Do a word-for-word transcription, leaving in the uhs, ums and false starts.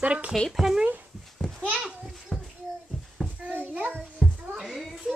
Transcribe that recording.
Is that a cape, Henry? Yeah.